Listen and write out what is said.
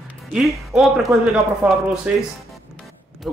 E outra coisa legal pra falar pra vocês, eu